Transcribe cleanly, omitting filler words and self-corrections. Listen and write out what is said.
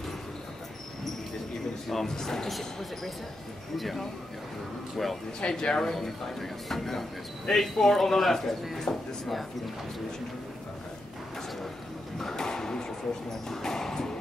Was it reset? Yeah. Well. Hey, Jerry. I guess. Yeah. 8-4 on the left. This is not a feeding consolation tournament. Okay. So if you lose your first match, you lose.